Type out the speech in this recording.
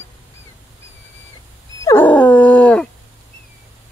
(no speech)